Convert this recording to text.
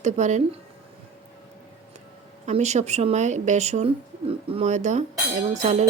পারেন। আমি সব সময় বেসন, ময়দা এবং চালের।